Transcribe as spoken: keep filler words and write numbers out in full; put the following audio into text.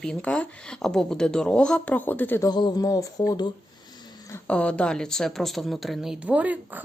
Тропінка, або буде дорога проходити до головного входу. Е, Далі це просто внутрішній дворик.